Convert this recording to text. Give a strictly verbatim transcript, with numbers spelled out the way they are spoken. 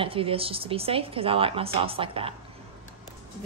It through this just to be safe because I like my sauce like that.